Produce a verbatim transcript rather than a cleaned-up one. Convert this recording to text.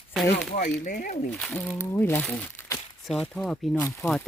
ใส่ เอาพ่ออีกแล้วนี่ โอ้ยล่ะสอท่อพี่น้องพ่อ